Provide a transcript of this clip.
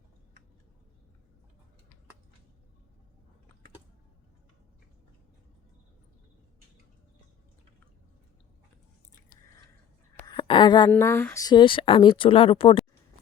রান্না শেষ, আমি চুলার উপর।